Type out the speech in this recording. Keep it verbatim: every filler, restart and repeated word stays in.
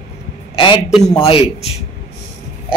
Admired.